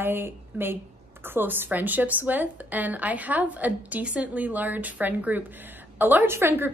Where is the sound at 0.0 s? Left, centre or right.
Centre.